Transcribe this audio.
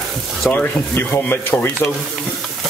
Sorry. Your homemade chorizo.